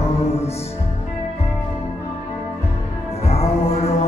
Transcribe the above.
And I would.